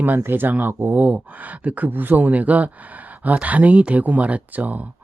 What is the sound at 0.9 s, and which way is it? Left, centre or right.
Speech, right.